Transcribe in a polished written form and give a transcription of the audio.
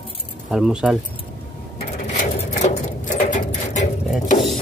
Almusal. Let's